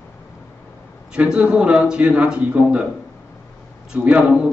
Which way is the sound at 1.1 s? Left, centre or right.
Centre.